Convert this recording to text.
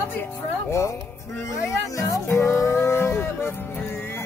Walk through this world with me.